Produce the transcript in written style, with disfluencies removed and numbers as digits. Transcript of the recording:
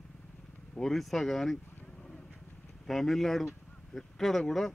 ఒరిస్సా కానీ, తమిళనాడు ఎక్కడ కూడా.